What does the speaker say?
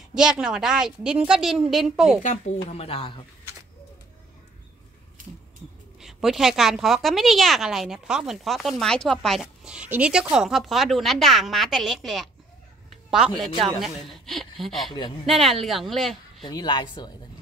แยกหน่อได้ ดินก็ดินดินปลูก ดินก้ามปูธรรมดาครับ วิธีการเพาะก็ไม่ได้ยากอะไรเนี่ยเพาะเหมือนเพาะต้นไม้ทั่วไปเนี่ยอันนี้เจ้าของเขาเพาะดูนะด่างมาแต่เล็กเลยอะเปาะเลยจองเนี่ย ออกเหลือง นั่นน่ะเหลืองเลย ตัวนี้ลายสวยตัวนี้